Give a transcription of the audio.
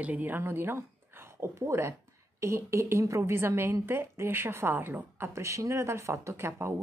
Le diranno di no. Oppure e improvvisamente riesce a farlo, a prescindere dal fatto che ha paura.